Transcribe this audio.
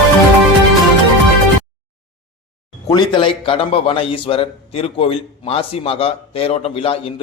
குளித்தலை கடம்பவன ஈஸ்வரர் திருக்கோவில் மாசி மகா தேரோட்டம் விழா இன்று